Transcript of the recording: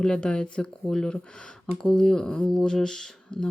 Проглядається кольор. А коли ложиш на